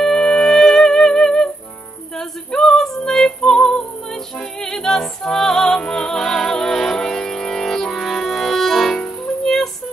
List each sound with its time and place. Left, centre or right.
0.0 s music: centre
3.3 s music: centre
8.9 s music: centre